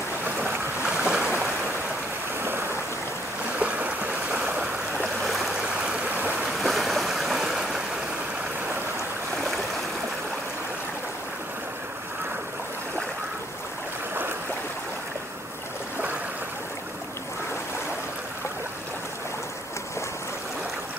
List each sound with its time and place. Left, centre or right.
0.4 s boat: centre
3.5 s stream: right
5.2 s stream: centre
5.6 s stream: centre
6.6 s waves: centre